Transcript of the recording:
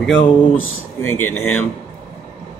He goes. You ain't getting him.